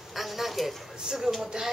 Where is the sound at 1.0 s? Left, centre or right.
Centre.